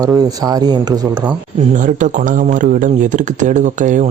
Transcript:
Sorry என்று சொல்கிறான். Naruto கொனோஹமாருவிடம் எதற்கு தேடு கொக்கையை?